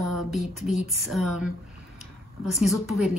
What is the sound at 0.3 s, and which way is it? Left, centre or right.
Speech, centre.